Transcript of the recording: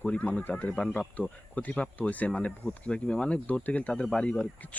গরিব মানুষ যাদের বানপ্রাপ্ত ক্ষতিপ্রাপ্ত হয়েছে, মানে বহুত কিবা কিবা মানে ধরতে গেলে তাদের বাড়ি ঘর কিছু।